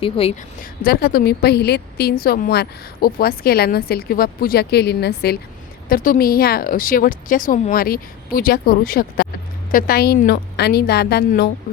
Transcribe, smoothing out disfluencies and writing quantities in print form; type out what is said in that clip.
होईल. जर का तुम्ही पहिले 3 सोमवार उपवास केला नसेल किंवा पूजा केली नसेल तर तुम्ही ह्या शेवटच्या सोमवारी पूजा करू शकता. तर ताईंनो आणि दादांनो.